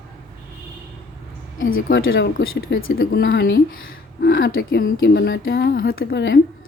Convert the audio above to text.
এই যে কয়টা ডাবল ক্রোশেট হয়েছে তো গুণা হয়নি, 8টা কিংবা 9টা হতে পারে।